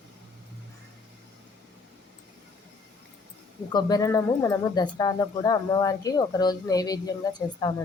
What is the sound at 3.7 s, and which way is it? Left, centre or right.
Speech, centre.